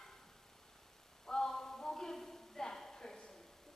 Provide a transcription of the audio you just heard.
Well, we'll give that person.